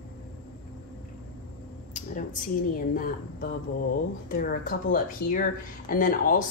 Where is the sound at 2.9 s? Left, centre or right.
Left.